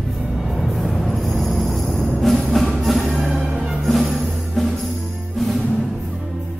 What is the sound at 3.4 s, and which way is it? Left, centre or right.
Music, right.